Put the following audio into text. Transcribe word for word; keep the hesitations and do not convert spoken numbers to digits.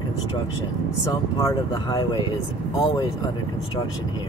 Construction. Some part of the highway is always under construction here.